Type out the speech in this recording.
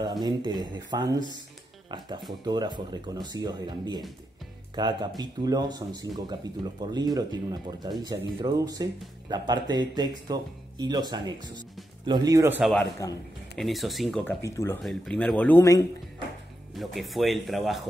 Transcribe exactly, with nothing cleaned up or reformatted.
Desde fans hasta fotógrafos reconocidos del ambiente. Cada capítulo, son cinco capítulos por libro, tiene una portadilla que introduce, la parte de texto y los anexos. Los libros abarcan en esos cinco capítulos del primer volumen lo que fue el trabajo.